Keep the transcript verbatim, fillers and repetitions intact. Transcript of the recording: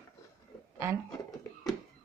And.